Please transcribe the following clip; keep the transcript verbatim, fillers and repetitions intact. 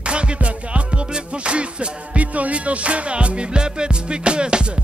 Kein Gedanke am Problem verschiessen, weiterhin noch schöner an meinem Leben zu begrüßen.